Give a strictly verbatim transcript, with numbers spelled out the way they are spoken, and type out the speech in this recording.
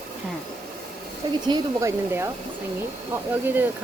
হ্যাঁ। 저기 뒤에도 뭐가 있는데요, 선생님? 어, 여기는.